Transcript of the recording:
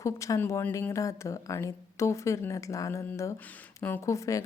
खूप छान बॉन्डिंग राहतं आणि तो फिरण्यातला आनंद खूप वेगळा.